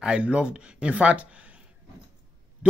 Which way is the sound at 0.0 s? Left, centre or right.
Right.